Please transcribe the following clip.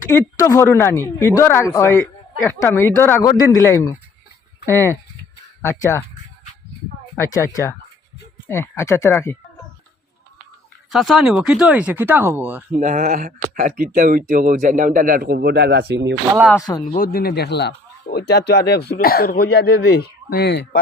ঈদ তো ফরু নানি, ওই একটা ঈদর আগর দিন দিলাইমু। হ্যাঁ, আচ্ছা, আচ্ছা, আচ্ছা। আচ্ছা, তে রাখি। চাচা নি বা, কিতা অইছে, কিতা খবর? না, আর কিতা অইতো কও চাইন, আমরার আর খবর আর আছে নি? ভালা আছইন? বহুত দিনে দেখলাম। ওইটা তো আর এক সুরতর কইয়া দে রে।